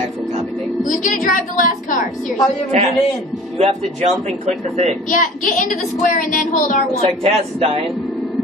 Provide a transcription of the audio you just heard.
Actual copy thing. Who's gonna drive the last car? Seriously. How do you even get in? You have to jump and click the thing. Yeah, get into the square and then hold R1. Looks like Taz is dying.